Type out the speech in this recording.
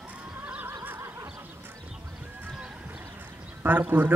Parkour.